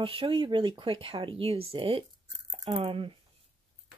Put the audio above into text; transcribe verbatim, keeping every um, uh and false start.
I'll show you really quick how to use it. Um,